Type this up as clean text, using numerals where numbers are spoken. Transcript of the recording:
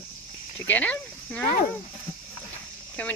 Did you get him? No? No. Do you want me